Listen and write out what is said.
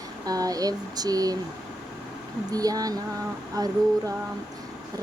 FJ, Viana, Aurora.